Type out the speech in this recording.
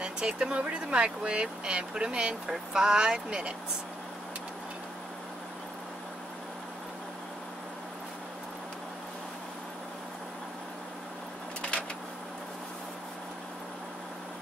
Then take them over to the microwave and put them in for 5 minutes.